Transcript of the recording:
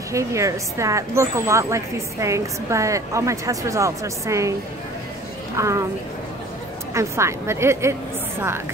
Behaviors that look a lot like these things, but all my test results are saying I'm fine. But it sucks.